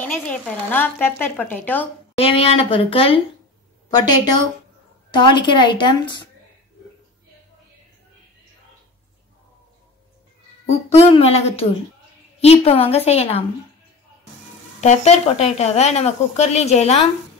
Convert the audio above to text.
என்ன செய்ய போகிறோம்னா பெப்பர் பொட்டேட்டோ. தேவையான பொருட்கள்: பொட்டேட்டோ, தாளிக்கிற ஐட்டம்ஸ், உப்பு, மிளகுத்தூள். இப்போ வாங்க செய்யலாம். பெப்பர் பொட்டேட்டோவை நம்ம குக்கர்லேயும் செய்யலாம்.